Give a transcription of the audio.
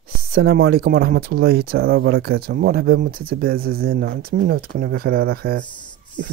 السلام عليكم ورحمة الله تعالى وبركاته. مرحبا بمتتبعي عزازينا، نتمنى تكونوا بخير على خير. كيف.